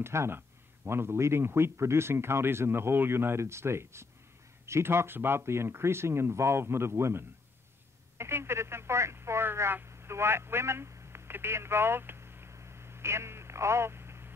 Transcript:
Montana, one of the leading wheat-producing counties in the whole United States. She talks about the increasing involvement of women. I think that it's important for the women to be involved in all